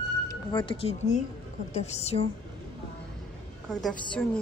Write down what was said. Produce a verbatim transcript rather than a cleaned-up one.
Бывают такие дни, когда все, когда все не.